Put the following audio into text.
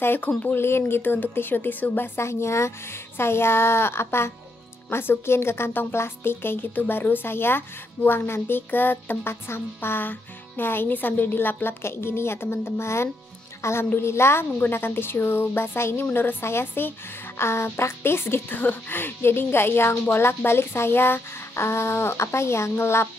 Saya kumpulin gitu untuk tisu-tisu basahnya, saya masukin ke kantong plastik kayak gitu, baru saya buang nanti ke tempat sampah. Nah, ini sambil dilap-lap kayak gini ya teman-teman. Alhamdulillah menggunakan tisu basah ini menurut saya sih praktis gitu. Jadi nggak yang bolak-balik saya ngelap.